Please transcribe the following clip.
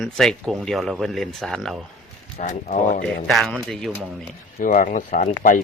ใส่กรงเดียวแล้วเพิ่นเล่นสารเอา สารเอา ข้อแตกต่างมันจะอยู่หม่องนี้ คือว่าเขาสานไป